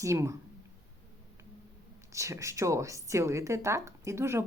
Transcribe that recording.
Всім що зцілити, так? І дуже